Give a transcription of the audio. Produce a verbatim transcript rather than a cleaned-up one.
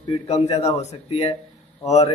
Speed कम ज़्यादा हो सकती है और।